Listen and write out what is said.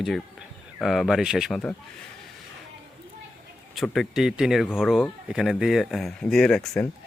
যে বাড়ির শেষ মাথা, ছোট্ট একটি টিনের ঘরও এখানে দিয়ে রাখছেন।